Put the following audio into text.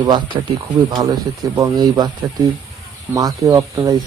বাচ্চাটি খুবই ভালো এসেছে এবং এই বাচ্চাটির মাকেও আপনারা।